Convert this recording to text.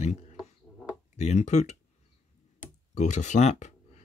The input, go to flap.